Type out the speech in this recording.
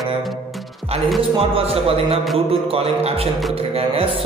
And இந்த smart வாட்சில் பார்த்தீங்கன்னா Bluetooth calling option கொடுத்துருக்காங்க.